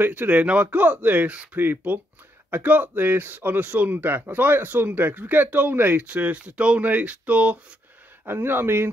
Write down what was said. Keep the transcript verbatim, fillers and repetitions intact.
Today. Now I got this, people. I got this on a Sunday. That's right, a Sunday, because we get donators to donate stuff, and you know what I mean?